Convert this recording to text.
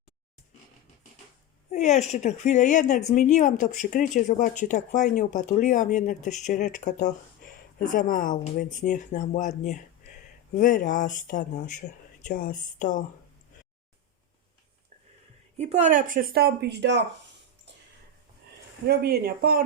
Jeszcze na chwilę jednak zmieniłam to przykrycie. Zobaczcie, tak fajnie upatuliłam, jednak ta ściereczka to za mało, więc niech nam ładnie wyrasta nasze ciasto. I pora przystąpić do robienia.